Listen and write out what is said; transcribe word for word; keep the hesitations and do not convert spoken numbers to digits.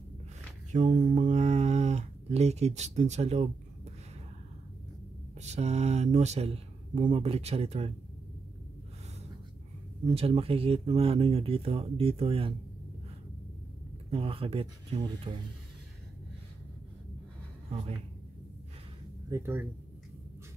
Yung mga leakage dun sa loob sa nozzle, bumabalik sa return. Minsan makikita naman ano nyo dito, dito yan nakakabit yung return. Okay. Return.